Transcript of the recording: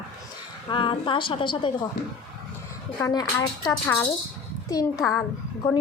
আর তার সাথে সাথে দেখো এখানে আরেকটা থাল, তিন থাল।